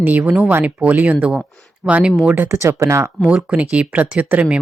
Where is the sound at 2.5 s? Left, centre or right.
Right.